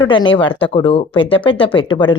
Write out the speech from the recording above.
అనే వర్తకుడు పెద్ద పెద్ద పెట్టుబడులు.